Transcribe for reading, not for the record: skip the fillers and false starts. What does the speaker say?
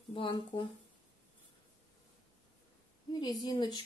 банку. И резиночку.